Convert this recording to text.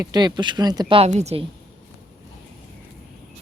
একটু এই পুষ্করিণীতে পা ভিজাই।